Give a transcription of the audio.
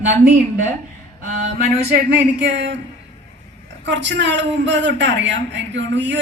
നന്ദിയുണ്ട്. മനോജ് ചേട്ടനെ എനിക്ക് കുറച്ച് നാൾ മുമ്പ് തൊട്ട് അറിയാം. എനിക്ക് തോന്നുന്നു ഈ